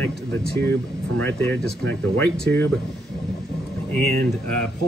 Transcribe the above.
The tube from right there, disconnect the white tube and pull.